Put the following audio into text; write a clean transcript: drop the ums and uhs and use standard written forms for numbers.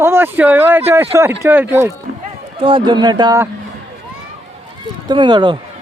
অবশ্যই, wait wait wait wait wait, তোমার জন্য এটা তুমি করো।